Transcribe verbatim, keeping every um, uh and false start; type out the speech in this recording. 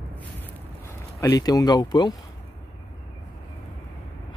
Ali tem um galpão.